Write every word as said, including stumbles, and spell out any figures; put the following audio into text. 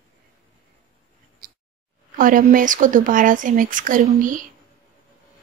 और अब मैं इसको दोबारा से मिक्स करूँगी।